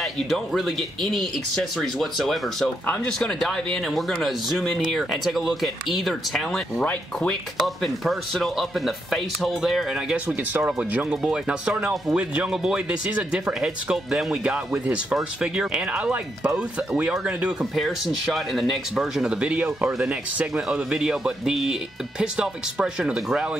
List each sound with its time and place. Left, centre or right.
0.0 s speech: centre
10.1 s speech: centre
17.7 s speech: centre
19.4 s speech: centre